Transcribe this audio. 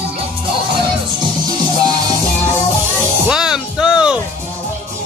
One, two.